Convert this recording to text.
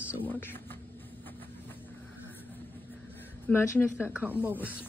So much. Imagine if that cotton ball was